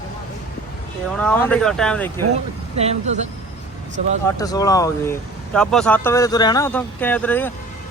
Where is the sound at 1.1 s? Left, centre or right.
Centre.